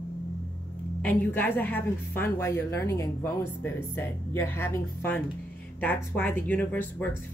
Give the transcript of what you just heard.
And you guys are having fun while you're learning and growing, Spirit said. You're having fun. That's why the universe works.